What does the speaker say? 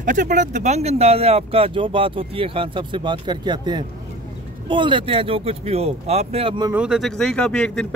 अच्छा, बड़ा दबंग अंदाज है आपका, जो बात होती है खान साहब से बात करके आते हैं, बोल देते हैं जो कुछ भी हो। आपने अब महमूद अचकज़ई का भी एक दिन।